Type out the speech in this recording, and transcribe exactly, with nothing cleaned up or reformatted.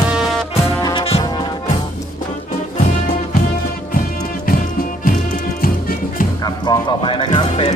ครับกองต่อไปนะครับเป็น